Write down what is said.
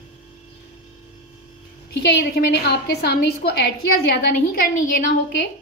ठीक है, ये देखिए मैंने आपके सामने इसको ऐड किया, ज़्यादा नहीं करनी, ये ना हो के।